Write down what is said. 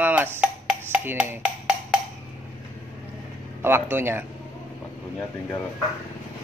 Mas, segini waktunya. Waktunya tinggal.